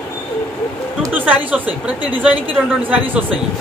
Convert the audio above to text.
2 2 శారీస్ వస్తాయి. ప్రతి డిజైన్ కి 2 2 శారీస్ వస్తాయి.